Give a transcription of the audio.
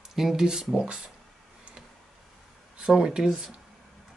In this box. So it is.